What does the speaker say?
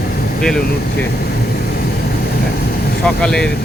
Balloon উঠছে। সকালের।